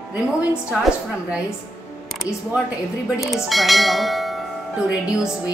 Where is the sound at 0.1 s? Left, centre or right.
Centre.